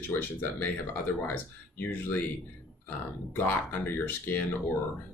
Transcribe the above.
Situations that may have otherwise usually got under your skin or